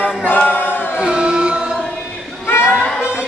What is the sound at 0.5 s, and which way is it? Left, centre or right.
Chant, left.